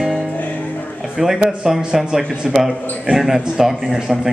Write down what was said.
I feel like that song sounds like it's about internet stalking or something.